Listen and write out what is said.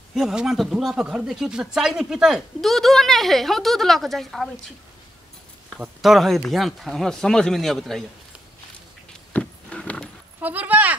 हे भगवान, तो दूरा पर घर देखियो तो चाय नहीं पीते। दूधो नहीं है, हम दूध लऽ के जाइ आबै छी। कतऽ रहै ध्यान हमरा समझ में नहीं अबैत रहैया। हो बुढ़बा।